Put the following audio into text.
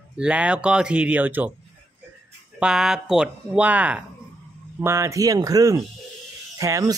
แล้วก็ทีเดียวจบ ปรากฏว่า มาเที่ยงครึ่ง แถม